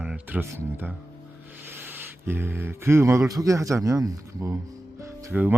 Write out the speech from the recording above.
들었습니다. 예, 그 음악을 소개하자면 뭐 제가 음악